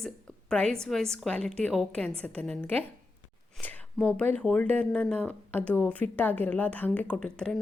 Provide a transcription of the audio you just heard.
Price wise quality okay ಅನಿಸುತ್ತೆ ನನಗೆ. Mobile ಹೋಲ್ಡರ್ನ ನಾವು ಅದು ಫಿಟ್ ಆಗಿರಲ್ಲ, ಅದು ಹಾಗೆ ಕೊಟ್ಟಿರ್ತಾರೆ.